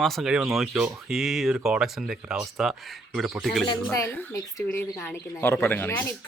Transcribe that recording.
മാസം കഴിയുമ്പോൾ നോക്കിയോ ഈ ഒരു കോഡക്സിന്റെ ഒക്കെ അവസ്ഥ ഇവിടെ പൊട്ടിക്കളിച്ചിരുന്നു. എന്തായാലും നെക്സ്റ്റ് വീഡിയോ ഇത് കാണിക്കുന്നത്. ഉറപ്പായിട്ടും കാണിക്കും.